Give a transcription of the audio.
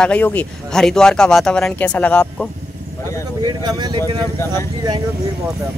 आ गई होगी। हरिद्वार का वातावरण कैसा लगा आपको? अभी तो भीड़ कम है, लेकिन अब जाएंगे तो भीड़ बहुत है।